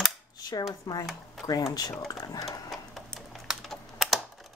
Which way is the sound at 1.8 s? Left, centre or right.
Left.